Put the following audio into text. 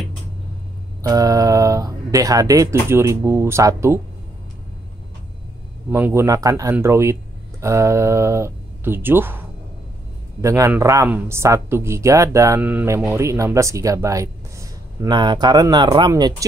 DHD 7001 menggunakan Android 7 dengan RAM 1 GB dan memori 16 GB. Nah, karena RAM-nya